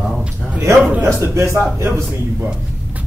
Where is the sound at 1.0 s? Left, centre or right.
Right.